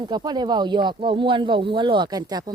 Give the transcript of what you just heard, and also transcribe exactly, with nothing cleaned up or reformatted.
ก็พอได้เว้าหยอกเว้าม่วนเว้าหัวหลอกกันจ้ะพ่อ